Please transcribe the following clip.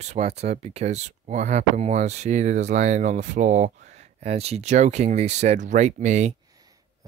sweater because what happened was she was laying on the floor and she jokingly said, "Rape me."